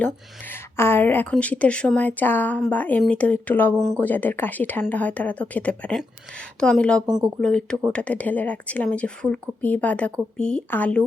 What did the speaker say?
আর এখন শীতের সময় চা বা এমনিতেও একটু লবঙ্গ, যাদের কাশি ঠান্ডা হয় তারা তো খেতে পারে। তো আমি লবঙ্গগুলো একটু কৌটাতে ঢেলে রাখছিলাম। এই যে ফুলকপি, বাঁধাকপি, আলু।